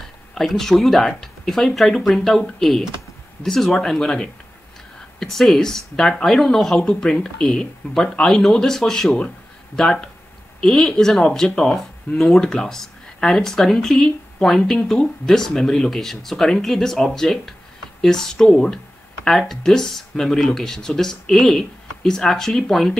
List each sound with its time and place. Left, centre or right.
0.3 s speech: centre